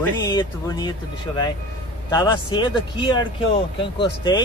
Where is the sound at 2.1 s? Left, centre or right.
Centre.